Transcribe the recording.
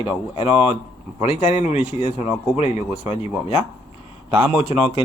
တော့ဘူး။အဲ့တော့ break ကြိုက်တဲ့လူတွေရှိတယ်ဆိုတော့ကို break လေးကိုဆွဲကြည့်ပေါ့ဗျာ။ဒါမှမဟုတ်ကျွန်တော်